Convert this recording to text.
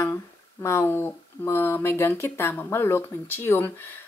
Mau memegang kita, memeluk, mencium.